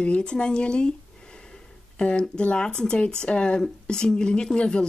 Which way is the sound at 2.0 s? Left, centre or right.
Centre.